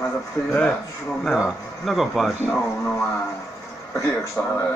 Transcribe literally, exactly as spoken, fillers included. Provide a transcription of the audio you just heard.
Mais oportunidades, jogou melhor. Não, não compares. Não, não há. Aqui a questão é.